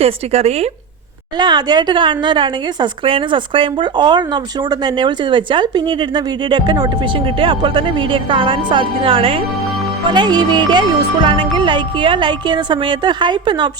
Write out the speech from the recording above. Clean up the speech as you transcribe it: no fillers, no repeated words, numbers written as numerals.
Tasty കറി. അല്ല, ആദ്യമായിട്ട് കാണുന്നവരാണെങ്കിൽ സബ്സ്ക്രൈബ് ചെയ്യുമ്പോൾ ഓൾ എന്ന ഓപ്ഷൻ കൂടെ ഒന്ന് എനേബിൾ ചെയ്ത് വെച്ചാൽ പിന്നീട് ഇടുന്ന വീഡിയോയുടെ ഒക്കെ നോട്ടിഫിക്കേഷൻ കിട്ടി അപ്പോൾ തന്നെ വീഡിയോ കാണാൻ സാധിക്കുന്നതാണ്. അതുപോലെ ഈ വീഡിയോ യൂസ്ഫുൾ ആണെങ്കിൽ ലൈക്ക് ചെയ്യുക. ലൈക്ക് ചെയ്യുന്ന സമയത്ത് ഹൈപ്പ് എന്ന ഓപ്ഷൻ.